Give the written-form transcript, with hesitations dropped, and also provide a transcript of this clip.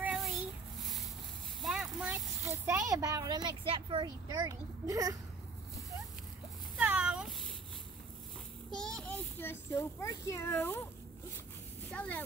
Really that much to say about him except for he's dirty. So he is just super cute. Show that.